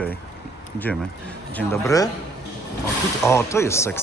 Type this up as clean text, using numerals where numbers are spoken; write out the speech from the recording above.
Okej, idziemy. Dzień dobry. O, tu, o, to jest sexy.